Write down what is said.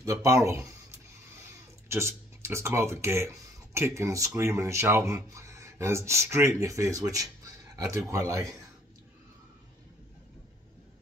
The barrel just has come out the gate, kicking and screaming and shouting, and it's straight in your face, which I do quite like.